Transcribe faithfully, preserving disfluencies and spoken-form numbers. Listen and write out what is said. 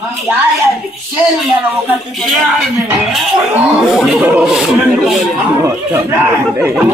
யார் யார் சேரு மேல உட்காந்து?